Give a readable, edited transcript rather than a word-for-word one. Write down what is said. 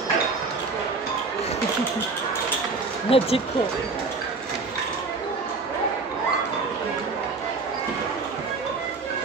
Magic ko.